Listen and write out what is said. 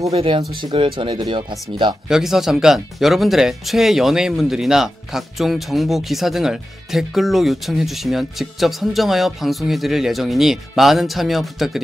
제이홉에 대한 소식을 전해드려 봤습니다. 여기서 잠깐 여러분들의 최애 연예인분들이나 각종 정보 기사 등을 댓글로 요청해주시면 직접 선정하여 방송해드릴 예정이니 많은 참여 부탁드립니다.